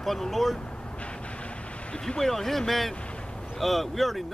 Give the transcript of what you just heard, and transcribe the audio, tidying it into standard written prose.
Upon the Lord, if you wait on him, man, we already